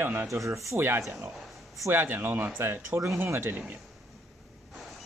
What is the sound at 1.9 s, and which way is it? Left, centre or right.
Speech, right.